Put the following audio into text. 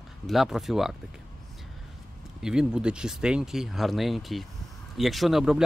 Для профілактики. І він буде чистенький, гарненький. Якщо не обробляти,